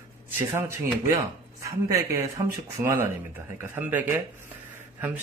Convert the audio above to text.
지상층이고요. 300에 39만원입니다. 그러니까 300에